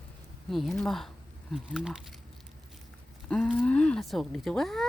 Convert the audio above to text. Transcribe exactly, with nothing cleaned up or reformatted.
นี่เห็นบ่นี่เห็นบ่ อืมมาโศกดีจังว้า